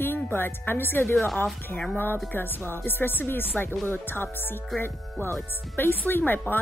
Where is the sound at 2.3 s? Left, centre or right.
Left.